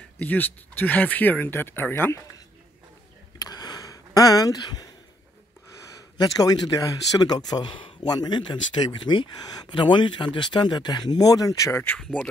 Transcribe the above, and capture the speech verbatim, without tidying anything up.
Used to have here in that area. And let's go into the synagogue for one minute and stay with me. But I want you to understand that the modern church, modern.